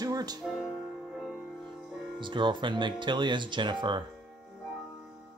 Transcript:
Stewart. His girlfriend Meg Tilly as Jennifer.